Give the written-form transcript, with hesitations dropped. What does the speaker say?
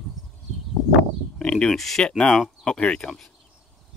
I ain't doing shit now. Oh, here he comes.